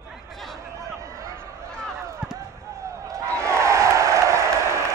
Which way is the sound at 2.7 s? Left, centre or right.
Right.